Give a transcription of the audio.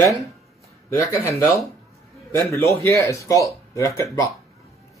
Then the racket handle, then below here is called the racket block.